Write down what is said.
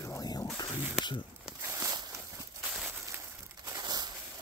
I'm gonna clean this up.